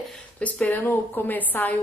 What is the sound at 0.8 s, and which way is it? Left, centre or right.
Speech, left.